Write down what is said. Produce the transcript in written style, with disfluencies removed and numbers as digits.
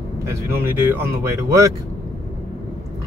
As we normally do on the way to work.